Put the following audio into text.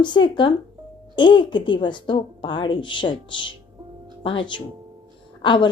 કમસે કમ એક દિવસ તો પાળીશ જ. પાંચમું, આ.